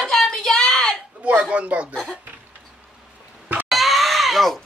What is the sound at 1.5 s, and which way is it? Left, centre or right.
Chuckle, centre.